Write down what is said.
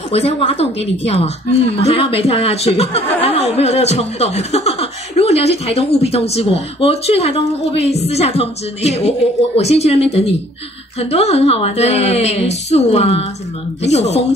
我在挖洞给你跳啊。嗯，还好没跳下去，还好我没有这个冲动。如果你要去台东，务必通知我。我去台东务必私下通知你。对，我先去那边等你。很多很好玩的民宿啊，什么很有风。